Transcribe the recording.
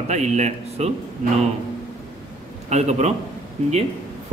பார்த்தா இல்லை, so no. அதுக்கப்புறம் இங்கே.